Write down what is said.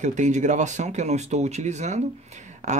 Que eu tenho de gravação, que eu não estou utilizando.